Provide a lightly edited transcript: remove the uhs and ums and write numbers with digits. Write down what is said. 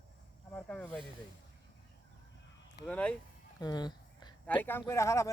আমার কামে বাইরে যাই, বুঝো নাই? হুম। তাই কাম করে হারাবে।